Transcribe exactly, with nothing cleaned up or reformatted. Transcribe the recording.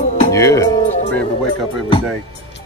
Yeah. Just to be able to wake up every day.